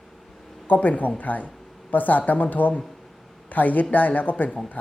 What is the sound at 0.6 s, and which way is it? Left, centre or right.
Speech, left.